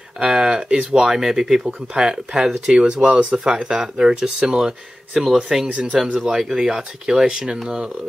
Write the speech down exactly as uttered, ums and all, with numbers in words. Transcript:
Uh, is why maybe people compare, compare the two, as well as the fact that there are just similar similar things in terms of like the articulation and the